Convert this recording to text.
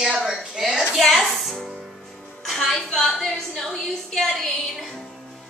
Ever kiss? Yes. I thought there's no use getting.